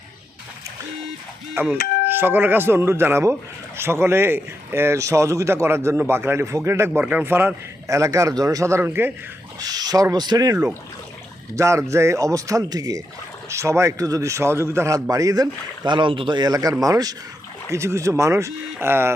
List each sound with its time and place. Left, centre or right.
1.6 s speech: right
5.6 s speech: right
7.0 s speech: right
7.9 s a man's voice: right
8.8 s speech: right
9.6 s speech: right
11.5 s a man's voice: right
13.5 s a man's voice: right
15.1 s speech: right
16.5 s speech: right
17.7 s a man's voice: right
18.9 s speech: right